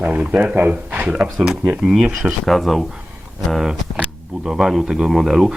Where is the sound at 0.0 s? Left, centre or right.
Right.